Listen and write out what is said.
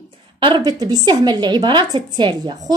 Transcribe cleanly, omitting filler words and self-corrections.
أربط بسهم العبارات التالية.